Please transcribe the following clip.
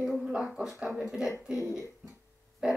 Juhla, koska me pidettiin.